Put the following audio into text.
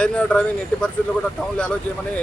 Driving ఎట్టి పరిస్థితుల్లో కూడా టౌన్లో అలో చేయమని.